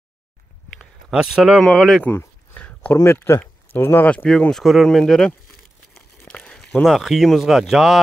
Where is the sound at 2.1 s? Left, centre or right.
Left.